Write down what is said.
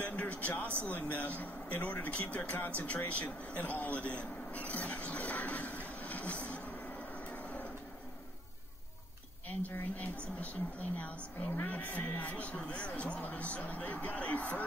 Defenders jostling them in order to keep their concentration and haul it in. Entering exhibition play now screen. We have 7 options. They've got a first.